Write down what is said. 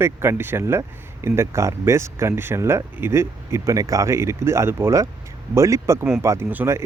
கண்டிஷனில் இந்த car best கண்டிஷனில் இது விற்பனைக்காக இருக்குது. அதுபோல் வெளிப்பக்கமும் பார்த்தீங்கன்னு சொன்னால்.